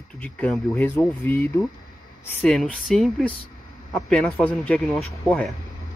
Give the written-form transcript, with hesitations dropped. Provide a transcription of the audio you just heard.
De câmbio resolvido, sendo simples, apenas fazendo o diagnóstico correto.